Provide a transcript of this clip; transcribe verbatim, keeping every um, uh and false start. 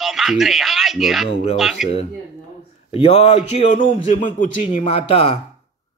Andrei, haide! Eu nu vreau să... Eu, și eu nu-mi zic mâncuți inima ta.